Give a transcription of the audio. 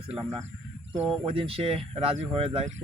ছিলাম না। তো ওই দিন সে রাজি হয়ে যায়।